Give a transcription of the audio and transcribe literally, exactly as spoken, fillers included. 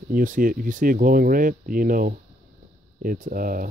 And you'll see it. If you see it glowing red, you know it's uh.